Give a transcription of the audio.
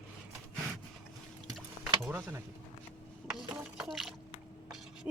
খবর আছে নাকি?